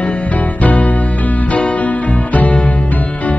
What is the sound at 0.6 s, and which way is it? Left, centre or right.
Music, left.